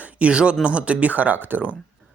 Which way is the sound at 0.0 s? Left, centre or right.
Right.